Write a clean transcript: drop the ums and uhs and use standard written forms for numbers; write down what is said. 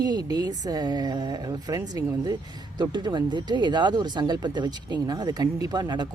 8 days friends நீங்கள் வந்து தொட்டுட்டு வந்துட்டு ஏதாவது ஒரு சங்கல்பத்தை வச்சுக்கிட்டிங்கன்னா அது கண்டிப்பாக நடக்கும்.